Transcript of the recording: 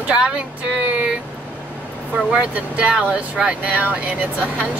Driving through Fort Worth and Dallas right now, and it's